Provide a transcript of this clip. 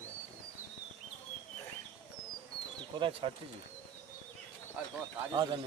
তুই কোথায় ছাড়ছিস? আর তোমার কাজ। আচ্ছা।